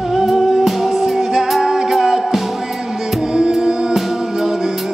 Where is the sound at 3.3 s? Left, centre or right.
Centre.